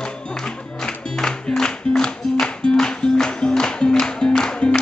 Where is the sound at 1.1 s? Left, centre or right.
Centre.